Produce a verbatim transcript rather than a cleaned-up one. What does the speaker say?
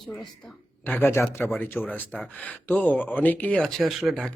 চৌরাস্তা। ঢাকা যাত্রাবাড়ি চৌরাস্তা। তো অনেকেই আছে আসলে ঢাকা।